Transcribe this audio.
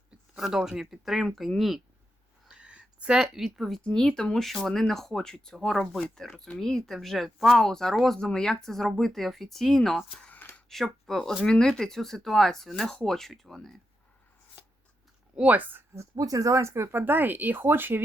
Продовження підтримки? Ні. Це відповідь ні, тому що вони не хочуть цього робити. Розумієте? Вже пауза, роздуми, як це зробити офіційно, щоб змінити цю ситуацію. Не хочуть вони. Ось, Путін Зеленський випадає і хоче.